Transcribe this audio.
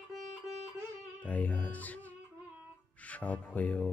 তাই আজ সব হয়েও।